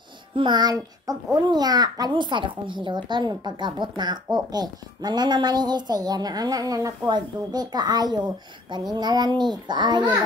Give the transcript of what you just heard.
Man, pag unya, kanisa akong hiluton pag-abot na ako kay mana naman yung isa yan na anak na nako ay dugay kaayo, kanina lang ni kaayo.